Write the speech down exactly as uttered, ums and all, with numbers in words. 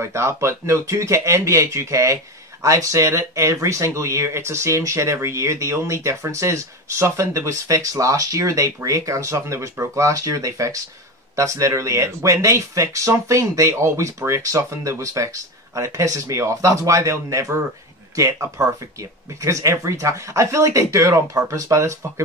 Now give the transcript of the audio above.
Like that. But no, two K, N B A two K, I've said it every single year. It's the same shit every year. The only difference is something that was fixed last year, they break, and something that was broke last year, they fix. That's literally it. Yes. When they fix something, they always break something that was fixed. And it pisses me off. That's why they'll never get a perfect game. Because every time... I feel like they do it on purpose by this fucking